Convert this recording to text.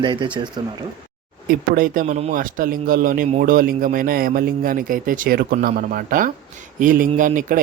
అయితే చేస్తున్నారు. ఇప్పుడైతే మనము అష్టలింగాల్లోని మూడవ లింగమైన యమలింగానికి అయితే చేరుకున్నాం అనమాట. ఈ లింగాన్ని ఇక్కడ